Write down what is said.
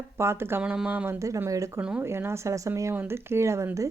பார்த்து கவனமாக வந்து நம்ம எடுக்கணும். ஏன்னா சில சமயம் வந்து கீழே வந்து.